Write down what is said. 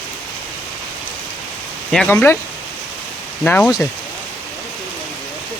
ત્યાં કમ્પ્લીટ ના શું છે?